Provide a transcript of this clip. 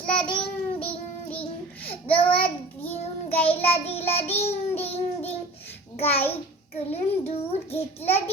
डिंग डिंग डिंग. गवत घेऊन गाईला दिलं, डिंग डिंग डिंग. गाईकडून दूध घेतलं.